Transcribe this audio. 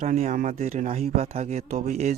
আমাদের নাহিবা থাকে, তবে।